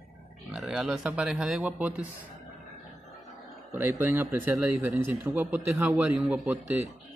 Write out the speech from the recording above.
Me regaló esta pareja de guapotes. Por ahí pueden apreciar la diferencia entre un guapote jaguar y un guapote